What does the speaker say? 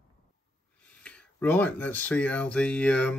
Right, let's see how the